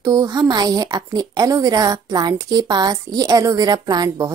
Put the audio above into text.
तो हम आए हैं अपने aloe vera plant के पास। ये aloe vera plant बहुत